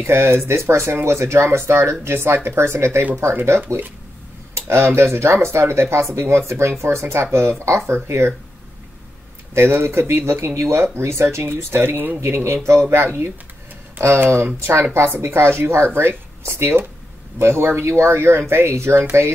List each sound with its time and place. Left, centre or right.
0.0 s speech: right
3.6 s speech: right
4.6 s speech: right
9.5 s speech: right
12.2 s speech: right
18.9 s speech: right